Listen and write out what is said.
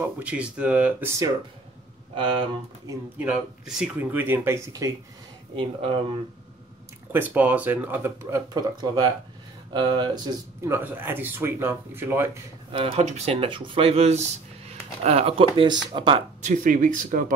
Which is the syrup, in, you know, the secret ingredient basically in Quest bars and other products like that. It says, you know, added sweetener if you like, 100% natural flavors. I got this about 2-3 weeks ago.